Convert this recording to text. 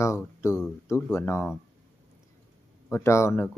Raug tus tub hluas no, ua rau nws.